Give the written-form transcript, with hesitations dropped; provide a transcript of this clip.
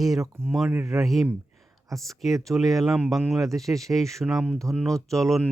রহমানির রহিম। আজকে চলে এলাম বাংলাদেশের সেই সুনামধন্য চলন।